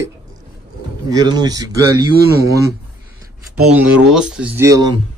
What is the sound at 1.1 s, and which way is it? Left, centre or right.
Speech, centre.